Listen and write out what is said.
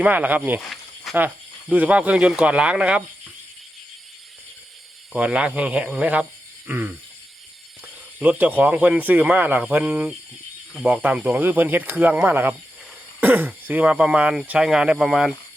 มากแล้วครับนี่ อ่ะดูสภาพเครื่องยนต์ก่อนล้างนะครับ ก่อนล้างแห้งๆนะครับ รถเจ้าของเพิ่นซื้อมาล่ะเพิ่นบอกตามตรงคือเพิ่นเฮ็ดเครื่องมาล่ะครับ ซื้อมาประมาณใช้งานได้ประมาณ